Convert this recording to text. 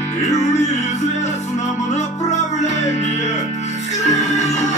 И в неизвестном направлении.